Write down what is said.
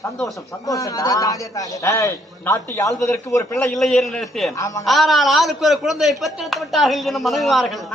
சந்தோஷம் சந்தோஷம். நாட்டை ஆள்வதற்கு ஒரு பிள்ளை இல்லையே என்று நினைத்தேன். ஆனால் ஆளுக்கு ஒரு குழந்தையை பெற்றெடுத்து விட்டார்கள் என மனைவிமார்கள்.